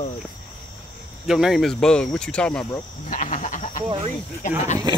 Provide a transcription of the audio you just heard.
Your name is Bug. What you talking about, bro? For a reason.